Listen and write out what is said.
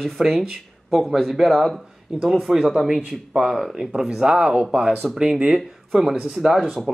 De frente, um pouco mais liberado. Então não foi exatamente para improvisar ou para surpreender, foi uma necessidade. O São Paulo.